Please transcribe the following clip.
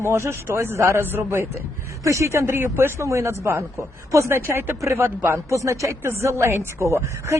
Може щось зараз зробити. Пишіть Андрію Пишному і Нацбанку. Позначайте Приватбанк, позначайте Зеленського. Хай.